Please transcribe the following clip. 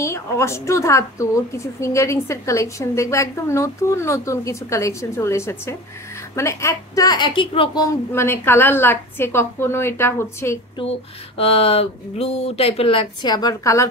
অষ্টধাতুর কিছু ফিঙ্গারিংস এর কালেকশন দেখবো। একদম নতুন নতুন কিছু কালেকশন চলে এসেছে, মানে একটা এক এক রকম মানে কালার লাগছে, কখনো এটা হচ্ছে একটু ব্লু টাইপের লাগছে, আবার কালার।